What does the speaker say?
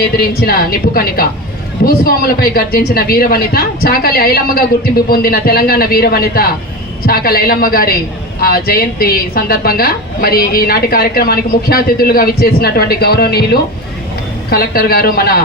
ఎదిరించిన నిప్పు కణిక, భూస్వాములపై గర్జించిన వీరవనిత, చాకలి ఐలమ్మగా గుర్తింపు పొందిన తెలంగాణ వీరవనిత చాకలి ఐలమ్మ గారి జయంతి సందర్భంగా మరి ఈనాటి కార్యక్రమానికి ముఖ్య అతిథులుగా విచ్చేసినటువంటి గౌరవనీయులు కలెక్టర్ గారు మన